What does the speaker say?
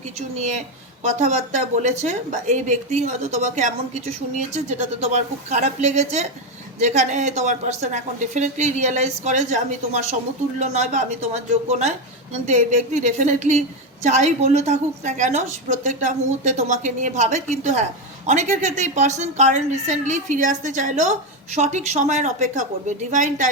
কিছু নিয়ে কথাবার্তা বলেছে, বা এই ব্যক্তি হয়তো তোমাকে এমন কিছু শুনিয়েছে যেটাতে তোমার খুব খারাপ লেগেছে, যেখানে তোমার পার্সন এখন ডেফিনেটলি রিয়েলাইজ করে যে আমি তোমার সমতুল্য নয় বা আমি তোমার যোগ্য নয়। কিন্তু এই ব্যক্তি ডেফিনেটলি যাই বলে থাকুক না কেন, প্রত্যেকটা মুহূর্তে তোমাকে নিয়ে ভাবে। কিন্তু হ্যাঁ, অনেকের ক্ষেত্রে এই person current recently ফিরে আসতে চাইলেও সঠিক সময়ের অপেক্ষা করবে, ডিভাইন।